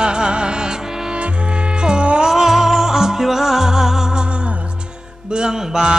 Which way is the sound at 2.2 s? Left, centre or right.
Centre.